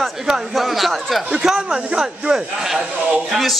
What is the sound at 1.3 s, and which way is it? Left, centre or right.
A man's voice, centre.